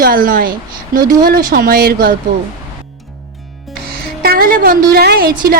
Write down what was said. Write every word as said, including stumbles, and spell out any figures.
জল নয়, নদী হলো সময়ের গল্প। তাহলে বন্ধুরা, এই ছিল।